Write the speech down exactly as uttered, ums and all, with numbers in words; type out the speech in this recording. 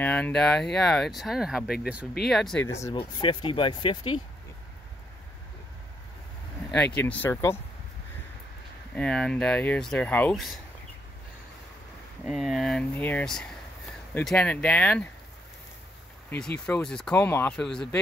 And uh, yeah, it's, I don't know how big this would be. I'd say this is about fifty by fifty. Like in circle. And uh, here's their house. And here's Lieutenant Dan. He froze his comb off. It was a big